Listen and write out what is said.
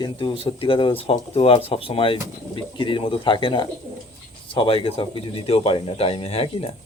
কিন্তু সত্যি কথা বলতে শখ তো আর সবসময় বিক্রির মতো থাকে না, সবাইকে সব কিছু দিতেও পারি না টাইমে, হ্যাঁ কি না?